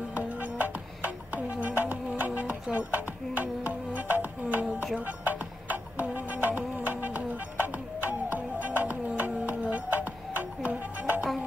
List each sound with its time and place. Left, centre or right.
0.1 s music: right